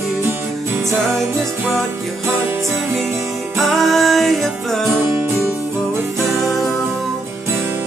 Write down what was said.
You. Time has brought your heart to me. I have loved you for a thousand.